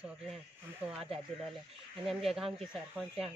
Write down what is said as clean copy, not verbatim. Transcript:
सगळ्यांक आमकां आदार दिलोले आनी आमगे गांवची सरपंचांक.